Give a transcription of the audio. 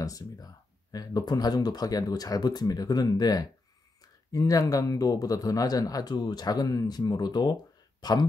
않습니다. 예, 높은 하중도 파괴 안 되고 잘 버팁니다. 그런데 인장 강도보다 더 낮은 아주 작은 힘으로도.